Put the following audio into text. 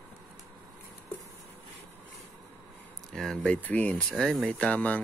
Yan, by Twins. Ay, may tamang.